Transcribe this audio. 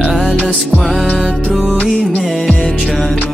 Alas 4:30.